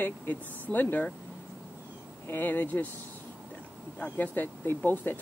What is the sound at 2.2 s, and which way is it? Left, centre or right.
Speech, left.